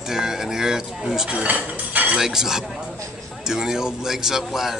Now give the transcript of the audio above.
There, and there's Booster, legs up, doing the old legs up wire.